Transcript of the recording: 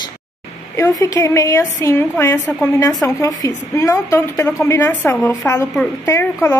Eu fiquei meio assim com essa combinação que eu fiz. Não tanto pela combinação, eu falo por ter colocado.